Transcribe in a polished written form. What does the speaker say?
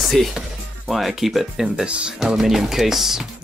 See why I keep it in this aluminium case.